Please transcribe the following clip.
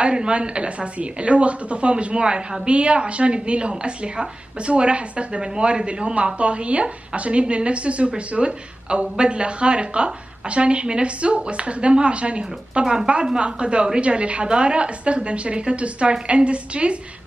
ايرون مان الأساسية، اللي هو اختطفوه مجموعة إرهابية عشان يبني لهم أسلحة، بس هو راح استخدم الموارد اللي هم أعطوه هي عشان يبني لنفسه super suit أو بدلة خارقة عشان يحمي نفسه، واستخدمها عشان يهرب. طبعا بعد ما أنقذه ورجع للحضارة، استخدم شركته ستارك اندستريز.